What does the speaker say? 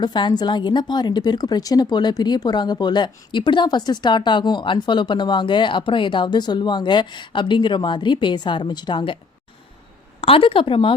Fans எல்லாம் என்னப்பா ரெண்டு பேருக்கும் பிரச்சனை போல, பிரிய போறாங்க போல, இப்படிதான் ஃபர்ஸ்ட் ஸ்டார்ட் ஆகும், அன்ஃபாலோ பண்ணுவாங்க, அப்புறம் ஏதாவது சொல்லுவாங்க அப்படிங்கிற மாதிரி பேச ஆரம்பிச்சிட்டாங்க. அதுக்கப்புறமா